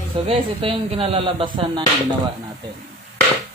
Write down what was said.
So guys, ito yung kinalalabasan ng ginawa natin.